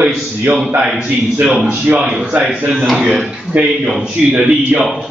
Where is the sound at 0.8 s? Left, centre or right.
Centre.